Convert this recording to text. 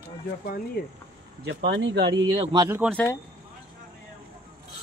जापानी है। जापानी गाड़ी है। ये मॉडल कौन सा है?